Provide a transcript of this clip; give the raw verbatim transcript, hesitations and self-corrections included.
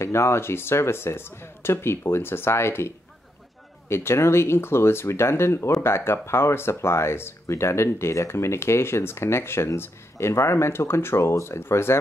Technology services to people in society. It generally includes redundant or backup power supplies, redundant data communications connections, environmental controls, and for example.